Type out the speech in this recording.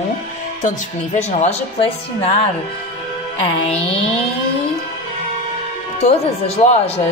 Estão disponíveis na loja Colecionar, em todas as lojas.